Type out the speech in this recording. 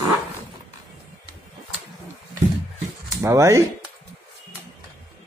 বাবাই।